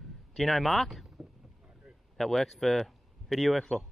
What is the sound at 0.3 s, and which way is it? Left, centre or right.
Speech, centre.